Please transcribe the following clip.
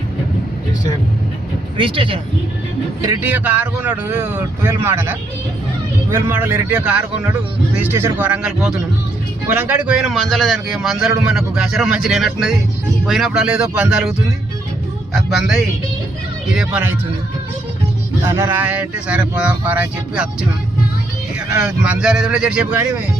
Registration. Ertiga car కొన్నాడు, 12 model, 12 model Ertiga car కొన్నాడు. Registration Warangal పోతున్నాం. పొలం కాడికి పోయిన మంజల దానికి మంజలుడు మనకు గసరం మంచి లేనట్టున్నది. పోయినప్పుడు అలా ఏదో పని తలుగుతుంది, అది బంద్ అయ్యి ఇదే పని అవుతుంది. అన్న రాయంటే సరే పోదాం పారా అని చెప్పి వచ్చినాం. మంజాలు ఏదో ఉండే చెప్పు కానీ.